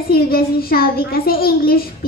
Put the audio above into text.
Sylvia si Xavi kasi English.